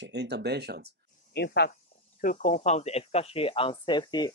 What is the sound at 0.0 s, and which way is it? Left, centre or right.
Speech, right.